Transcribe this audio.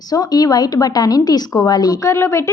So ఈ white బఠానీని తీసుకోవాలి. కుక్కర్లో పెట్టి.